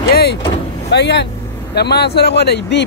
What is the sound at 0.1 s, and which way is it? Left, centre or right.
Speech, left.